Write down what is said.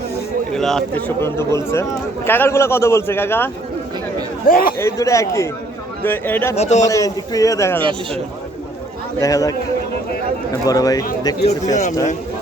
এগুলো 3800 পর্যন্ত বলছে। কাকার গুলো কত বলছে কাকা? এই দুটো একই, এটা কত? মানে একটু ইয়ে দেখা যাচ্ছে, দেখা যাক। বড় ভাই দেখতেছে পেঁয়াজটা।